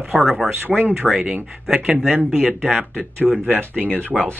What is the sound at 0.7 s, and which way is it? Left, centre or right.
Speech, right.